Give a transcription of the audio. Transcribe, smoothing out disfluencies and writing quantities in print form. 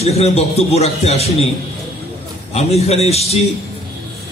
এখানে বক্তব্য রাখতে আসিনি, আমি এখানে এসেছি।